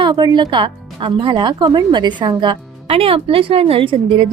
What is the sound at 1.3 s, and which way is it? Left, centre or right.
Speech, right.